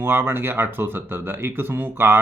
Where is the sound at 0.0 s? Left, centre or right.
Right.